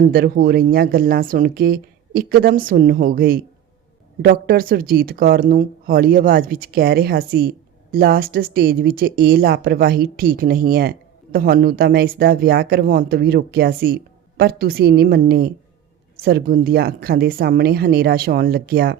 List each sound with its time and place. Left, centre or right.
0.1 s a woman's voice: right